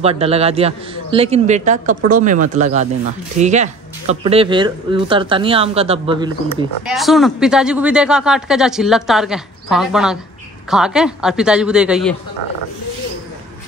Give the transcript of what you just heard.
बड्डा लगा दिया, लेकिन बेटा कपड़ों में मत लगा देना, ठीक है? कपड़े फिर उतरता नहीं आम का धब्बा बिल्कुल भी। सुन, पिताजी को भी देखा काट के जा, छिलक तार के फांक बना के खा के, और पिताजी को देखा ये।